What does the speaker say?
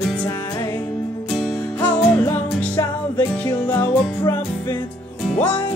Time. How long shall they kill our prophet? Why?